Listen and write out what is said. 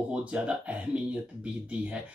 बहुत ज़्यादा अहमियत भी दी है।